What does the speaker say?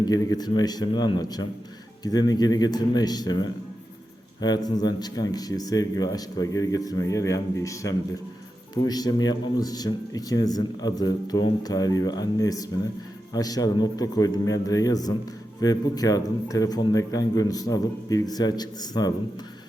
Geri getirme işlemini anlatacağım. Gideni geri getirme işlemi hayatınızdan çıkan kişiyi sevgi ve aşkla geri getirmeye yarayan bir işlemdir. Bu işlemi yapmamız için ikinizin adı, doğum tarihi ve anne ismini aşağıda nokta koyduğum yerlere yazın ve bu kağıdın telefonun ekran görüntüsünü alıp bilgisayar çıktısını alın.